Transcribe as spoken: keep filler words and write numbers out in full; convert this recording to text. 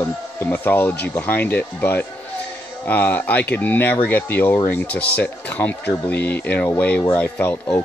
the mythology behind it, but uh, I could never get the O-ring to sit comfortably in a way where I felt